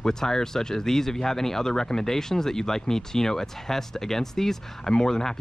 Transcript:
With tires such as these. If you have any other recommendations that you'd like me to, you know, test against these, I'm more than happy.